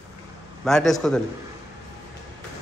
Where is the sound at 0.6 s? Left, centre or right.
Centre.